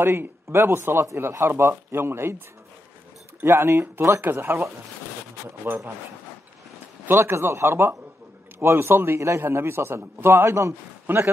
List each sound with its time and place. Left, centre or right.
0.0 s a man's voice: right
3.4 s speech: right
4.2 s a man's voice: right
7.1 s a man's voice: right